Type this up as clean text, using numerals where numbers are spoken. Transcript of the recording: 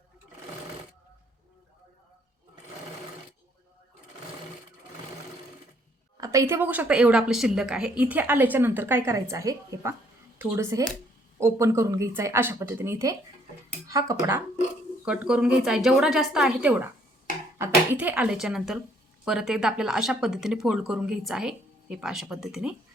आता इथे बघू शकता एवढं आपलं शिल्लक आहे. इथे आल्याच्या नंतर काय करायचं आहे, हे पहा थोडंसं हे ओपन करून घ्यायचं आहे अशा पद्धतीने. इथे हा कपडा कट करून घ्यायचा आहे, जेवढा जास्त आहे तेवढा. आता इथे आल्याच्या नंतर परत एकदा आपल्याला अशा पद्धतीने फोल्ड करून घ्यायचं आहे, हे पहा अशा पद्धतीने.